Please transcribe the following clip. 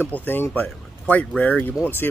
Simple thing, but quite rare. You won't see it.